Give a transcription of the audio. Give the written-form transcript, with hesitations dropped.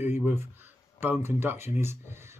With bone conduction is